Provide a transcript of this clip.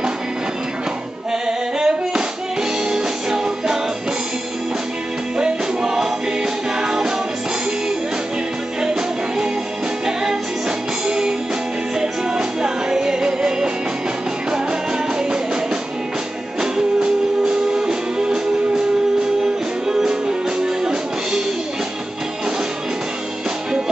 And everything's so complete when you're walking out on the street, and the wind catches your feet and sets you flying, crying. Ooh.